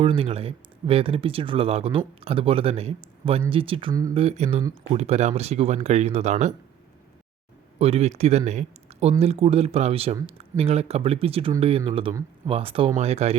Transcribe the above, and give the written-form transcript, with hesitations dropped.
നിങ്ങളെ വേദനിപ്പിച്ചിട്ടുള്ളതാകുന്നു. അതുപോലെ തന്നെ വഞ്ചിച്ചിട്ടുണ്ട് എന്നും കൂടി പരാമർശിക്കുവാൻ കഴിയുന്നതാണ്. ഒരു വ്യക്തി തന്നെ ഒന്നിൽ കൂടുതൽ പ്രാവശ്യം നിങ്ങളെ കബളിപ്പിച്ചിട്ടുണ്ട് എന്നുള്ളതും വാസ്തവമായ കാര്യം.